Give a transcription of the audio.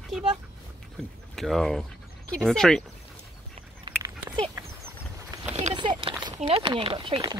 Kiba. Good girl. Kiba, sit. Treat. Sit. Kiba, sit. He knows when you ain't got treats.